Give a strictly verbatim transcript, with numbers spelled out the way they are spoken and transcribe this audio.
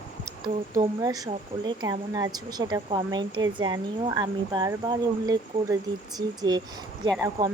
তো তোমরা সকলে কেমন আছো সেটা কমেন্টে জানিও। আমি বারবার উল্লেখ করে দিচ্ছি যে যারা।